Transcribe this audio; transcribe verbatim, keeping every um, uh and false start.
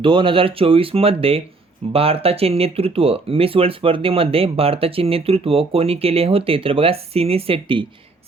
दोन हजार चोवीसमध्ये भारताचे नेतृत्व मिस वर्ल्ड स्पर्धेमध्ये भारताचे नेतृत्व कोणी केले होते? तर बघा, सिनी सेट्टी.